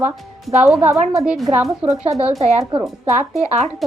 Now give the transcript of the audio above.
गावोगावांमध्ये ग्राम सुरक्षा दल तयार करून 7 ते 8.